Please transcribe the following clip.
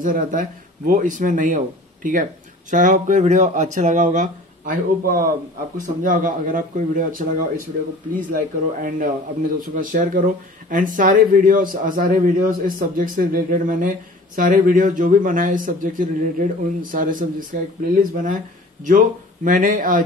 रहता है, वो इसमें नहीं हो, ठीक है। सो I hope आपको ये वीडियो अच्छा लगा होगा, I hope आपको समझा होगा। अगर आपको ये वीडियो अच्छा लगा हो, इस वीडियो को प्लीज लाइक करो एंड अपने दोस्तों का शेयर करो। एंड सारे वीडियोस इस सब्जेक्ट से रिलेटेड, मैंने सारे वीडियोस जो भी बनाए इस सब्जेक्ट से रिलेटेड, उन सारे सब्जेक्ट्स का एक प्लेलिस्ट बनाया जो मैंने।